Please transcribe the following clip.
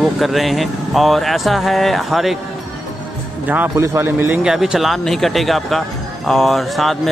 वो कर रहे हैं। और ऐसा है हर एक जहाँ पुलिस वाले मिलेंगे, अभी चालान नहीं कटेगा आपका। और साथ में।